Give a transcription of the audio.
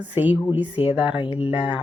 செய்கூலி சேதாரம் இல்லை.